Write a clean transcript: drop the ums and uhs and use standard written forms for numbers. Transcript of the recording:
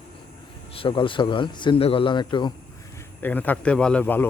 সকাল সকাল চিন্তা করলাম একটু এখানে থাকতে ভালো ভালো।